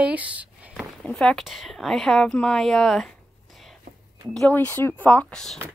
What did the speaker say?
In fact, I have my ghillie suit fox.